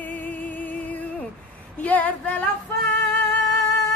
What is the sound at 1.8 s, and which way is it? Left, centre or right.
Female singing, left.